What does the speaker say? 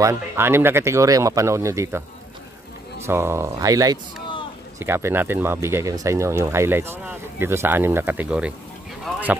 Anim na kategory ang mapanood nyo dito. So, highlights. Sikapin natin mabigay ko sa inyo yung highlights dito sa anim na kategory. Sa